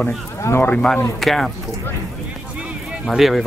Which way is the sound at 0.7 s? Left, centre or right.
Centre.